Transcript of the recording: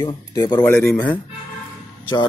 Taper वाले rim है, चार।